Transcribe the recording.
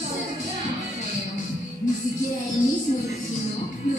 Ser tan feo. Ni siquiera él mismo imaginó lo